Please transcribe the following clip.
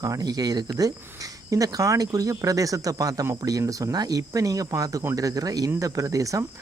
காணிக்கை இருக்குது. இந்த காணிக்குரிய பிரதேசத்தை பார்த்தோம் அப்படின்னு சொன்னால், இப்போ நீங்கள் பார்த்து கொண்டிருக்கிற இந்த பிரதேசம்.